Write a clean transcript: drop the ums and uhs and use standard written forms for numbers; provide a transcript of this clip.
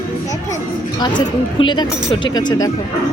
আচ্ছা, খুলে দেখাচ্ছ, ঠিক আছে দেখো।